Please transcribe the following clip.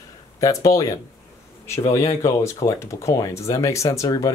That's bullion. Shevelyenko is collectible coins. Does that make sense, everybody?